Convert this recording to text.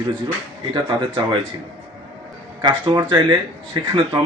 00, এটা তাদের চাওয়াই ছিল। কাস্টমার চাইলে সেখানে তো।